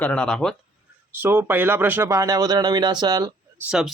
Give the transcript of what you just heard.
करणार आहोत. सो पहिला प्रश्न पाहण्या अगोदर नवीन असाल.